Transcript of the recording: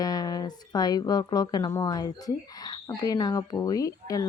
5 ஓ clock என்னமோ ஆயிடுச்சு. அப்படியே நாங்கள் போய்.